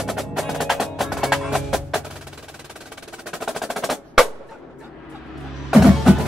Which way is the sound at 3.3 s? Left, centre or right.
Centre.